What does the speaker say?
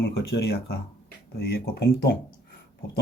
겉절이 아까 또 얘기했고, 봄동.